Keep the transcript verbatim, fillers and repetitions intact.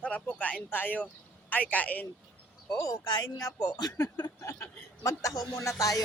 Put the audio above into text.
Tara po, kain tayo. Ay, kain. Oo, kain nga po. Magtaho muna tayo.